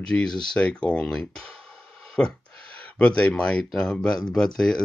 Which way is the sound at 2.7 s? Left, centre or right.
Centre.